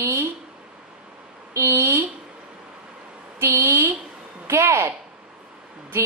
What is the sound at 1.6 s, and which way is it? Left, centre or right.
Speech, right.